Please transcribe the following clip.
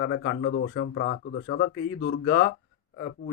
കണ്ണ് ദോഷം, പ്രാക്ക് ദോഷം, അതൊക്കെ ഈ ദുർഗാ പൂജ.